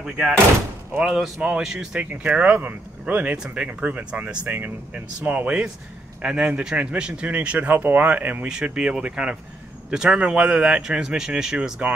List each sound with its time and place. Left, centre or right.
1.0 s speech: centre
2.0 s speech: right